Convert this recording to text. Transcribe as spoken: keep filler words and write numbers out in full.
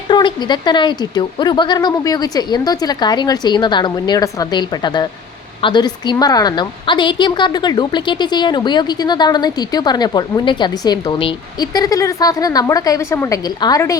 Electronic വിദഗ്ധനായ ടിറ്റു ഒരു ഉപകരണം ഉപയോഗിച്ച് എന്തോ ചില കാര്യങ്ങൾ ചെയ്യുന്നതാണ് മുന്നയുടെ ശ്രദ്ധയിൽപ്പെട്ടത്. അതൊരു സ്കിമ്മറാണെന്നും അത് A T M കാർഡുകൾ ഡ്യൂപ്ലിക്കേറ്റ് ചെയ്യാൻ ഉപയോഗിക്കുന്നതാണെന്ന് ടിറ്റു പറഞ്ഞപ്പോൾ മുന്നയ്ക്ക് അതിശയം തോന്നി. ഇത്തരത്തിലൊരു സാധനം നമ്മുടെ കൈവശമുണ്ടെങ്കിൽ ആരുടെ